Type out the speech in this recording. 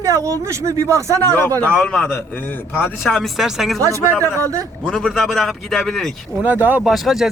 Ya olmuş mu bir baksana arabana. Yok daha olmadı. Padişahım isterseniz bunu burada Kaç metre kaldı? Bunu burada bırakıp gidebiliriz. Ona daha başka ceza.